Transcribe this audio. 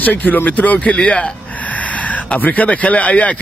5 kilomitir oo keliya. Afrikada kale ayaa.